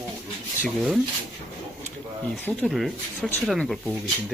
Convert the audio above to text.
지금 이 후드를 설치하는 걸 보고 계신데.